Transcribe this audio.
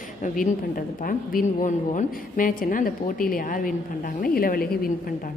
Win பண்ணுறதுப்பா. Win, own, own. மேட்ச்னா அந்த போட்டியில் யார் வின் பண்ணுறாங்கன்னா இளவழகி வின் பண்ணுறாங்க.